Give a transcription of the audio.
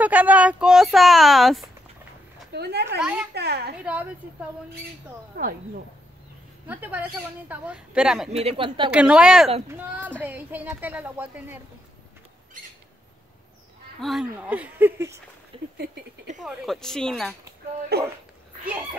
Tocando las cosas. Una ranita. Mira, a ver si está bonito. Ay, no. ¿No te parece bonita vos? Espérame. Mire cuánta que no vaya. No, hombre, y si hay una tela la voy a tener. Ay, no. Cochina.